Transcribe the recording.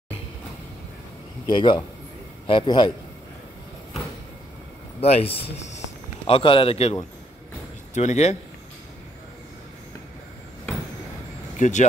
Okay, go. Half your height. Nice. I'll call that a good one. Do it again. Good job.